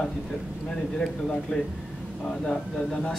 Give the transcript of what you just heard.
Pratite mene direktno, dakle, da.